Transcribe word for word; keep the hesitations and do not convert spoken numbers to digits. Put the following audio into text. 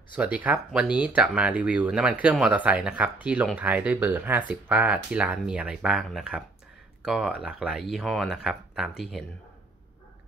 สวัสดีครับ วันนี้จะมารีวิวน้ำมันเครื่องมอเตอร์ไซค์นะครับ ที่ลงท้ายด้วยเบอร์ ห้าสิบ ว่าที่ร้านมีอะไรบ้างนะครับ ก็หลากหลายยี่ห้อนะครับ ตามที่เห็น